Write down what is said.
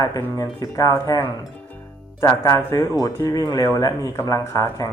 เป็นเงิน 19 แท่ง จากการซื้ออูฐที่วิ่งเร็วและมีกำลังขาแข็ง